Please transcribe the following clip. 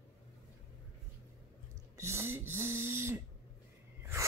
Zzz, zzz.